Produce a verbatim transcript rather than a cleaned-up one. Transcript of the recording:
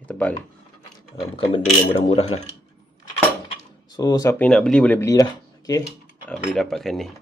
Tebal. Ha, bukan benda yang murah-murah lah. So siapa yang nak beli boleh belilah. Okey, ha, boleh dapatkan ni.